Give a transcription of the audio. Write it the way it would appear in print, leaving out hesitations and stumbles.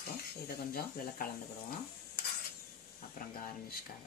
இதை கொஞ்சம் இதில் கலந்துக்கிடுவோம். அப்புறம் கார்னிஷ்காக.